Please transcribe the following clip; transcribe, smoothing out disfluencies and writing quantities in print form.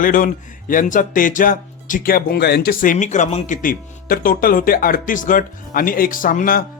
यांचा तेजा चिक्या भुंगा यांचे सेमी क्रमांक किती? तर टोटल होते 38 गट आणि एक सामना.